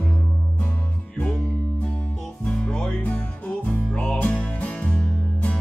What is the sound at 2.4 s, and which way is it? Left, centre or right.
Music, centre.